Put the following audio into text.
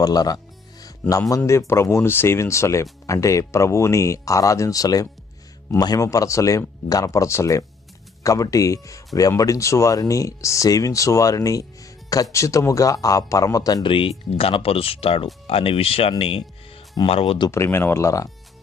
వల్లరా నమ్మందే ప్రభువుని సేవించలేం, అంటే ప్రభువుని ఆరాధించలేం, మహిమపరచలేం, గణపరచలేం. కాబట్టి వెంబడించు వారిని, సేవించు వారిని ఖచ్చితముగా ఆ పరమ తండ్రి గణపరుస్తాడు అనే విషయాన్ని మరవద్దు ప్రియమైన వల్లరా.